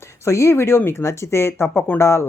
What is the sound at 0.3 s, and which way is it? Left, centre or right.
Speech, left.